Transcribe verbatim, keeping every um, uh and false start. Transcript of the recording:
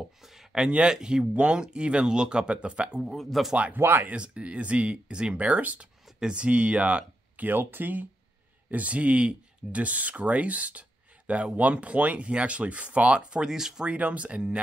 And yet he won't even look up at the fa- the flag. Why? Is, is he is he embarrassed? Is he uh, guilty? Is he disgraced that at one point he actually fought for these freedoms and now